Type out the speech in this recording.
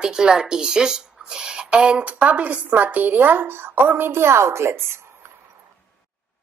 Particular issues and published material or media outlets.